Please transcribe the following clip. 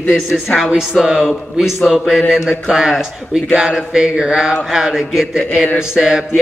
This is how we slope. We sloping in the class. We gotta figure out how to get the intercept.